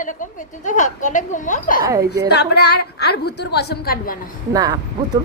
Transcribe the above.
এরকম পেটুতে ভাগ করে ঘুমাবা। এই যে এরকম। তারপরে আর আর ভুতুর পশম কাটবা না। না, ভুতুর।